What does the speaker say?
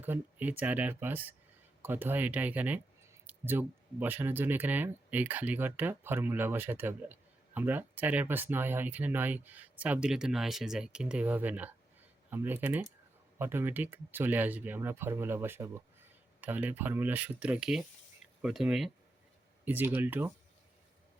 এখন এই 4 আর 5 কত হয়, এটা এখানে যোগ বসানোর জন্য এখানে এই খালি ঘরটা ফর্মুলা বসাতে হবে। আমরা 4 আর 5 9 হয়, এখানে 9 চাপ দিলে তো 9 এসে যায়, কিন্তু এভাবে না, আমরা এখানে অটোমেটিক চলে আসবে, আমরা ফর্মুলা বসাবো। তাহলে ফর্মুলার সূত্র কি? প্রথমে is equal to.